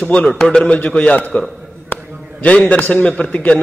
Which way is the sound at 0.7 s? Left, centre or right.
Left.